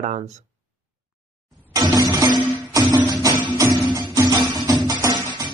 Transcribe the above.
Dance.